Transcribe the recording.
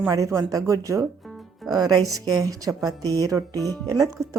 ಮಾಡಿರುವಂಥ ಗೊಜ್ಜು ರೈಸ್ಗೆ, ಚಪಾತಿ, ರೊಟ್ಟಿ ಎಲ್ಲದಕ್ಕೂ.